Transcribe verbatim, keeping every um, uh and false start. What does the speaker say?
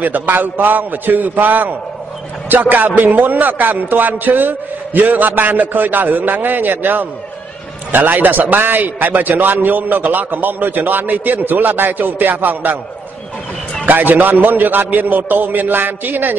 វាតបៅផង វាឈឺផង។ ចុះកាលពីមុន កាលមិនទាន់ឈឺ យើងអត់បាននឹកឃើញដល់រឿងហ្នឹងទេញាតិញោម តែឡៃតែសបាយហើយ។ បើជំនាន់ញោមនៅកន្លោះកំមុំដូចជំនាន់នេះទៀត ស្រួលអត់ដែរចូលផ្ទះផងដឹង។ កាលជំនាន់មុនយើងអត់មានម៉ូតូមានឡានជិះណា។